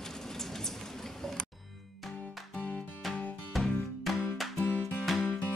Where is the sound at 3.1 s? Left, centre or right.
Centre.